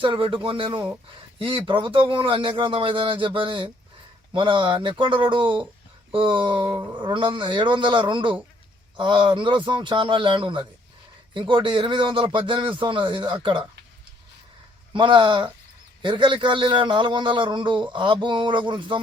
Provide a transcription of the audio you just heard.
పెట్టుకొని నేను ఈ ప్రభుత్వ భూములు అన్యక్రాంతం అవుతాయని చెప్పని మన నెక్కొండ రోడ్డు 702 అందులో చాలా ల్యాండ్ ఉన్నది. ఇంకోటి 818 ఉన్నది అక్కడ. మన ఎరకలి కాలనీలో 402 ఆ భూముల గురించి.